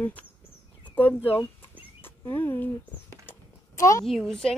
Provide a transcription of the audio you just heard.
Good though. Using.